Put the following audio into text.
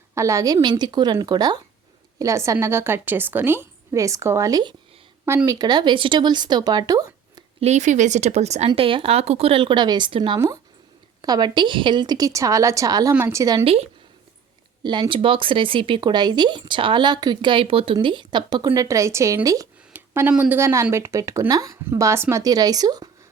అలాగే మెంతి కూరను కూడా ఇలా సన్నగా కట్ చేసుకొని వేసుకోవాలి. మనం ఇక్కడ వెజిటబుల్స్తో పాటు లీఫీ వెజిటబుల్స్ అంటే ఆకుకూరలు కూడా వేస్తున్నాము కాబట్టి హెల్త్కి చాలా చాలా మంచిదండి. Lunch box recipe కూడా ఇది చాలా క్విక్గా అయిపోతుంది, తప్పకుండా ట్రై చేయండి. మనం ముందుగా నానబెట్టి పెట్టుకున్న బాస్మతి రైసు.